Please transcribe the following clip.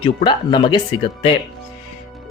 ಕೂಡ ನಮಗೆ ಸಿಗುತ್ತೆ.